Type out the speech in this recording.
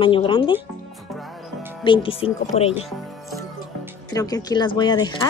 Tamaño grande, 25 por ella. Creo que aquí las voy a dejar.